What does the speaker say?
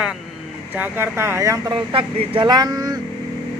Jakarta yang terletak di Jalan.